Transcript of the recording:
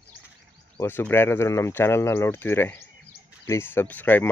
ಹೊಸಬ್ರು ಯಾರಾದರೂ ನಮ್ಮ ಚಾನಲ್ನ ನೋಡ್ತಿದ್ರೆ ಪ್ಲೀಸ್ ಸಬ್ಸ್ಕ್ರೈಬ್.